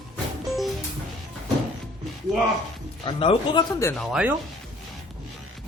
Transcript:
와, 안 나올 것 같은데 나와요?